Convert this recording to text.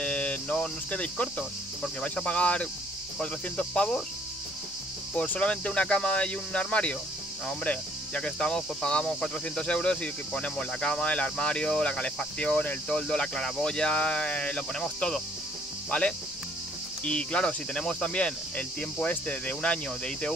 No os quedéis cortos, porque vais a pagar 400 pavos por solamente una cama y un armario. No, hombre, ya que estamos, pues pagamos 400 euros y ponemos la cama, el armario, la calefacción, el toldo, la claraboya, lo ponemos todo, ¿vale? Y claro, si tenemos también el tiempo este de un año de ITV.